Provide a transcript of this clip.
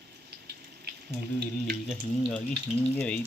ಇದು ಇಲ್ಲಿ ಈಗ ಹಿಂಗಾಗಿ ಹಿಂಗೆ.